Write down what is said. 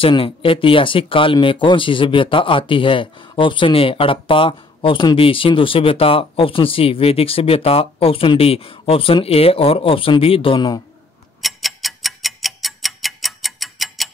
ऐतिहासिक काल में कौन सी सभ्यता आती है? Option A Harappa, option B Sindhu सभ्यता, ऑप्शन सी वैदिक सभ्यता, option D option A और ऑप्शन बी दोनों।